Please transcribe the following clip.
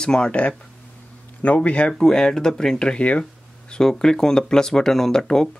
Smart app. Now we have to add the printer here. So click on the plus button on the top.